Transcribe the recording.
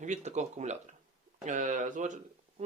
Від такого акумулятора.